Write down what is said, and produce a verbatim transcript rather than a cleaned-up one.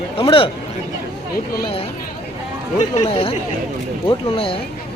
తమ్ముడు, ఓట్లు ఉన్నాయా? ఓట్లు ఉన్నాయా? ఓట్లు ఉన్నాయా?